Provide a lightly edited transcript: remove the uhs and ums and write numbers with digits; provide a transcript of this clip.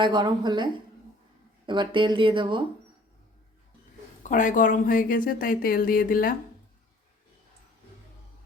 গরম হলে এবার তেল দিয়ে দেব। কড়াই গরম হয়ে গেছে, তাই তেল দিয়ে দিলাম।